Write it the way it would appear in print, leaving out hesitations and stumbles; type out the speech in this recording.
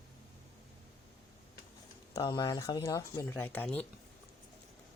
ต่อมานะครับพี่เนาะเป็นรายการนี้